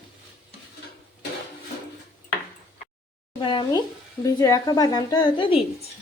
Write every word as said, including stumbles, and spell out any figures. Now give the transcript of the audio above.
এবার আমি ভেজে রাখা বাদামটা তাতে দিয়ে দিচ্ছি।